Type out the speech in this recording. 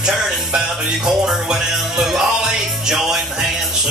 Turning bow to your corner, way down low. All eight join hands.